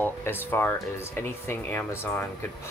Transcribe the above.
As far as anything Amazon could